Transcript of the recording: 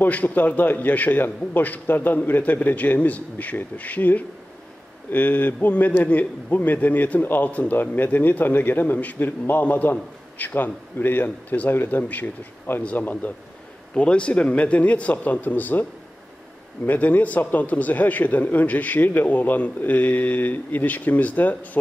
Boşluklarda yaşayan, bu boşluklardan üretebileceğimiz bir şeydir. Şiir bu medeniyetin altında medeniyet haline gelememiş bir mağmadan çıkan, üreyen, tezahür eden bir şeydir aynı zamanda. Dolayısıyla medeniyet saplantımızı her şeyden önce şiirle olan ilişkimizde.